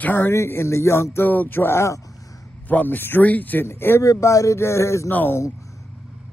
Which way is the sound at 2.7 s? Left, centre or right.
Left.